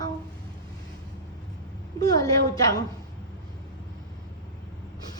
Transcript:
เบื่อเร็วจัง